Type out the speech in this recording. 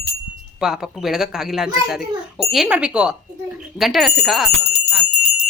ಪಪ್ಪು ಬೆಳಗಕ್ಕಾಗಿಲ್ಲ ಅನ್ಸುತ್ತೆ ಅದಕ್ಕೆ. ಓ, ಏನು ಮಾಡಬೇಕು? ಗಂಟೆ ರಸಕ. ಹಾಂ.